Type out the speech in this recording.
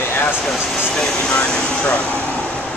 They asked us to stay behind in the truck.